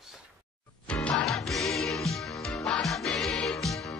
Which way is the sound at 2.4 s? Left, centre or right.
Centre.